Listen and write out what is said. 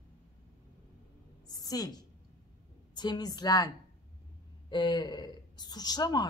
Sil, temizlen, suçlama.